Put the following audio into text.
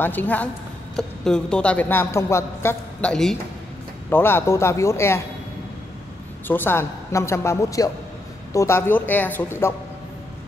Bán chính hãng từ Toyota Việt Nam thông qua các đại lý. Đó là Toyota Vios E số sàn 531 triệu, Toyota Vios E số tự động.